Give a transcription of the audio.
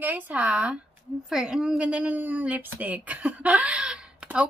Guys, ha? Ang ganda ng lipstick.